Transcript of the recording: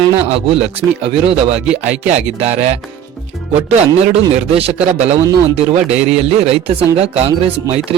ಹಾಗೂ ಲಕ್ಷ್ಮಿ ಅವಿರೋಧವಾಗಿ ಆಯ್ಕೆಯಾಗಿದ್ದಾರೆ. ಒಟ್ಟು 12 ನಿರ್ದೇಶಕರ ಬಲವನ್ನು ಹೊಂದಿರುವ ಡೈರಿಯಲ್ಲಿ ರೈತ ಸಂಘ ಕಾಂಗ್ರೆಸ್ ಮೈತ್ರಿ.